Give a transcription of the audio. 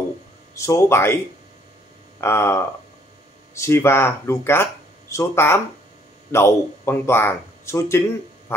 Số 7 Siva Lucas, số 8 Đậu Văn Toàn, số 9.